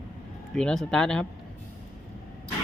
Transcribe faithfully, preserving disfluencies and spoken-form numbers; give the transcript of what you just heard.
อยู่นะสตาร์ทนะครับ